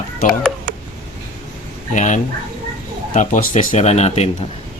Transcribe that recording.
Ito. Yan. Tapos testeran natin.